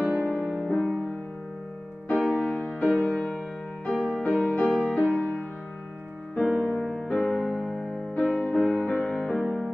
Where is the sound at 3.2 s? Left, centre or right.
Left.